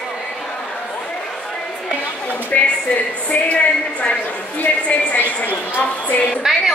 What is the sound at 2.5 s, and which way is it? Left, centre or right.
A woman's voice, left.